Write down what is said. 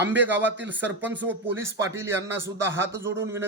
आंबे गावातील सरपंच व पोलीस पाटील यांना सुद्धा हात जोडून विनंती.